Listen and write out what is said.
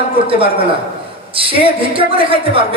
করতে পারবে না, সে ভিক্ষা করে খাইতে পারবে।